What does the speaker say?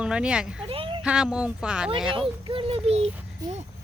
แล้วเนี่ย5โมงกว่าแล้ว Are they gonna be?